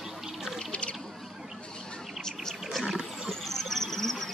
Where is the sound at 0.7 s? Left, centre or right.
Left.